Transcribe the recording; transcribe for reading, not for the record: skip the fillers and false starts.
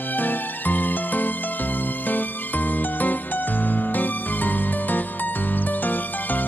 (no speech)